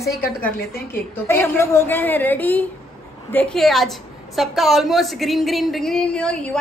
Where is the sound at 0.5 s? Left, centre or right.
Left.